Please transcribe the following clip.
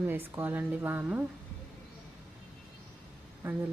వేసుకోవాలండి వాము. అందులో.